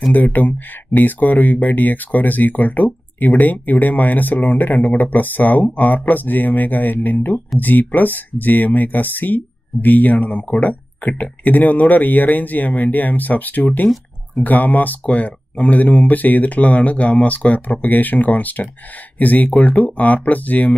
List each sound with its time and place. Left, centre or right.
0.1 s speech: left